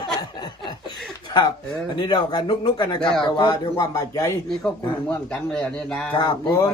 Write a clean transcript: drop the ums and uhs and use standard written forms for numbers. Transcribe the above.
ครับ อันนี้เรากันนุกๆกันนะครับ แต่ว่าด้วยความบาดใจ นี่ก็คุณเมืองจังเลยนี่นะ ครับผม